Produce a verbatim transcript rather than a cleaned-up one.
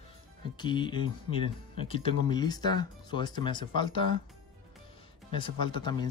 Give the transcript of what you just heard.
Aquí, eh, miren, aquí tengo mi lista. So este me hace falta. Me hace falta también.